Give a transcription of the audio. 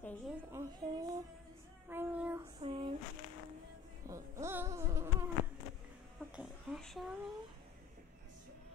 This is actually my new friend. Okay, actually.